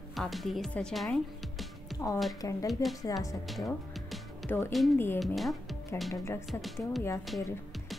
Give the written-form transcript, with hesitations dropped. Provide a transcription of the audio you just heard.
आप दिए सजाएं और कैंडल भी आप सजा सकते हो। तो इन दिए में आप कैंडल रख सकते हो या फिर।